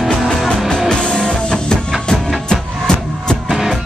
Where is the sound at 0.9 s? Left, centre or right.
Left.